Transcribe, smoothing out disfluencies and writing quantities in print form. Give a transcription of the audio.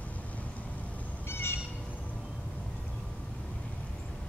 (no speech)